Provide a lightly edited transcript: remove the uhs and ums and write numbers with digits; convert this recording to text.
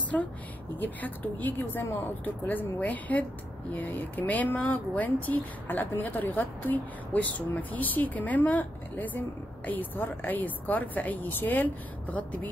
يجيب حاجته ويجي. وزي ما قلت لكم لازم الواحد كمامه، جوانتي، على قد ما يقدر يغطي وشه. مفيش كمامه لازم اي scarf، اي شال تغطي بيه.